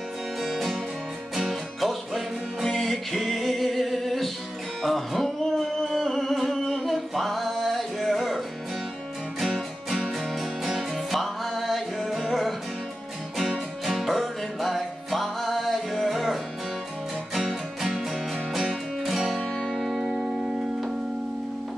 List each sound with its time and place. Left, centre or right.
0.4 s music: centre
9.4 s music: centre
20.2 s music: centre